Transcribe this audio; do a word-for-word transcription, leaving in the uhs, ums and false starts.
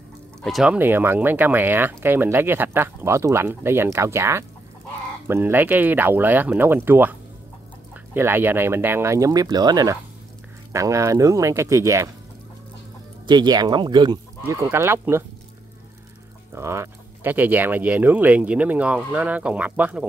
Rồi sớm thì mần mấy cá mè, cái mình lấy cái thịt đó bỏ tủ lạnh để dành cạo chả. Mình lấy cái đầu lại á, mình nấu canh chua. Với lại giờ này mình đang nhóm bếp lửa này nè, đặng nướng mấy cái chê vàng, chê vàng mắm gừng với con cá lóc nữa. Đó, cái chê vàng là về nướng liền vậy nó mới ngon, nó nó còn mập á, nó còn.